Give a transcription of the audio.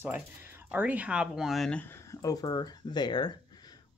So I already have one over there.